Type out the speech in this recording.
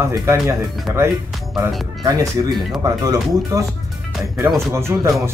De cañas de Pejerrey, para cañas y riles, ¿no? Para todos los gustos. Esperamos su consulta, como